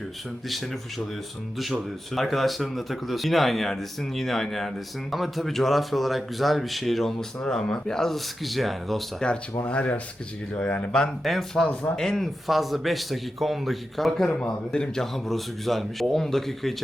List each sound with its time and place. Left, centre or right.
0.4 s speech: centre
2.1 s speech: centre
9.6 s speech: centre
11.2 s speech: centre
11.6 s speech: centre
11.9 s speech: centre